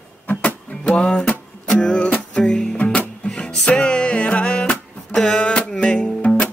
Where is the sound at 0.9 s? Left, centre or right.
Left.